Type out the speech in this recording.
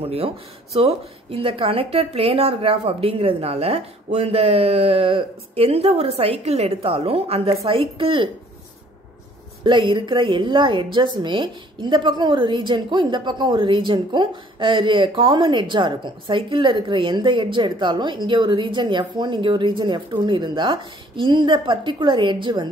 முடியும். ஸோ இந்த connected planar graph அப்படிங்கிறதுனால இந்த எந்த ஒரு சைக்கிள் எடுத்தாலும் அந்த சைக்கிள் இருக்கிற எல்லா எட்ஜஸுமே இந்த பக்கம் ஒரு ரீஜனுக்கும் இந்த பக்கம் ஒரு ரீஜனுக்கும் காமன் எட்ஜாக இருக்கும். சைக்கிளில் இருக்கிற எந்த எட்ஜ் எடுத்தாலும் இங்கே ஒரு ரீஜன் F1, இங்கே ஒரு ரீஜன் F2ன்னு இருந்தால் இந்த பர்டிகுலர் எட்ஜ் வந்து